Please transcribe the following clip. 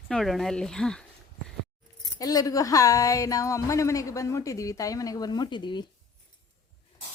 ನೋಡೋಣ ಅಲ್ಲಿ. ಹಾಂ, ಎಲ್ಲರಿಗೂ ಹಾಯ್. ನಾವು ಅಮ್ಮನ ಮನೆಗೆ ಬಂದು ಮುಟ್ಟಿದ್ದೀವಿ, ತಾಯಿ ಮನೆಗೆ ಬಂದು ಮುಟ್ಟಿದ್ದೀವಿ.